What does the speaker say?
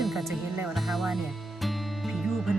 ก็จะเห็นแล้วนะคะว่าเนี่ย พี่ยูเพิ่น